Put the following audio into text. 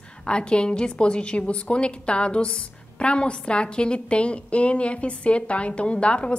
aqui em dispositivos conectados, para mostrar que ele tem NFC, tá? Então dá para você